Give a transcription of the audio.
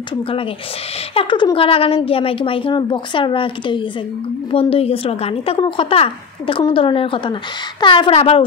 ঠুমকা লাগে, একটু ঠুমকা লাগানো গিয়া মাইকর বক্সার বা কিতা অই গেছে, বন্ধ অই গেছিল গান। ইটা কুনু কথা? ইটা কুনু ধরনের কথা না। তারপরে আবার।